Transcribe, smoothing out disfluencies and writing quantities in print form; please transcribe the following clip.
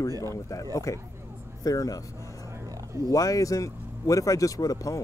Where you're going with that. Yeah. Okay, fair enough. Yeah. Why isn't, what if I just wrote a poem?